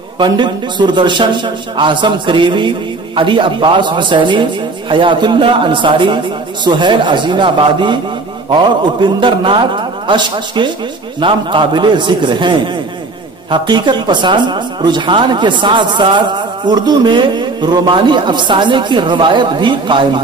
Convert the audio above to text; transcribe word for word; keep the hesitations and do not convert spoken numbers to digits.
पंडित सुरदर्शन, आजम करेवी, अली अब्बास हुसैनी, हयातुल्लाह अंसारी, सुहैल अजीमाबादी और उपेंद्र नाथ अश्क के नाम काबिले जिक्र हैं। हकीकत पसंद रुझान के साथ साथ उर्दू में रोमानी अफसाने की रवायत भी कायम।